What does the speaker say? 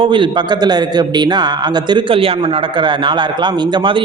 கோவில் பக்கத்தில் இருக்குது அப்படின்னா அங்கே திருக்கல்யாணம் நடக்கிற நாளாக இருக்கலாம். இந்த மாதிரி.